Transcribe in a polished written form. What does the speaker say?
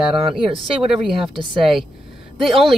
That on. You know, say whatever you have to say. The only